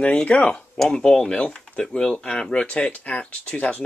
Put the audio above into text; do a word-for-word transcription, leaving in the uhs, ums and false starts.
There you go, one ball mill that will uh, rotate at two thousand.